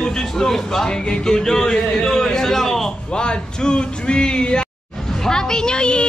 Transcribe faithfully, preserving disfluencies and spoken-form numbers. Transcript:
Two joints to. Two joints, two joints. Ano? One, two, three. Happy New Year!